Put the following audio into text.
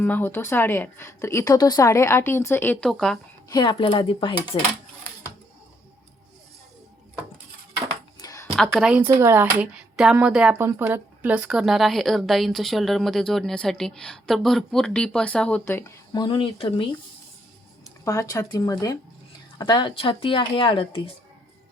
होतो 8.5. तर इथं तो 8.5 इंच येतो का हे आपल्याला आधी पाहायचं आहे. 11 इंच गळा आहे, त्यामध्ये आपण परत प्लस करणार आहे अर्धा इंच शोल्डरमध्ये जोडण्यासाठी. तर भरपूर डीप असा होतोय, म्हणून इथं मी पहा छातीमध्ये, आता छाती आहे 38.